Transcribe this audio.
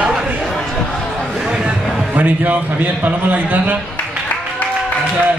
Bueno, y yo, Javier Palomo, la guitarra. Gracias.